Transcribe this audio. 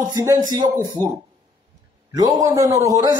Utsimbe ntsi yo kufuru. Leo ngondo no rohoreze